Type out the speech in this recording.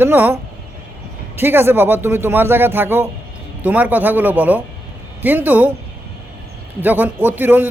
জন্য ঠিক আছে বাবা, তুমি তোমার জায়গায় থাকো, তোমার কথাগুলো বলো, কিন্তু যখন অতিরঞ্জিত।